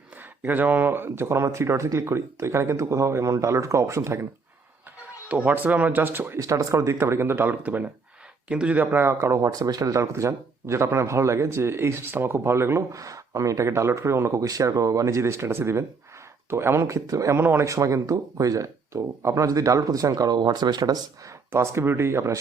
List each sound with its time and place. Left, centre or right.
0.4 s speech: right
5.3 s speech: right
6.4 s speech: right
7.6 s speech: right
9.1 s speech: right
16.8 s speech: right
17.4 s speech: right
17.7 s speech: right
21.5 s speech: right